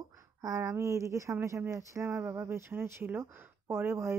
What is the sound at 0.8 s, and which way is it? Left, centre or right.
Speech, right.